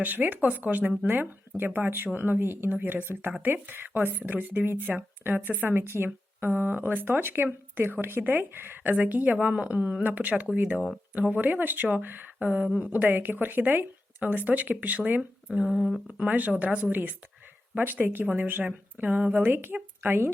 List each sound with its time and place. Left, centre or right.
0.0 s speech: right
5.7 s speech: right
15.6 s speech: centre
16.1 s speech: right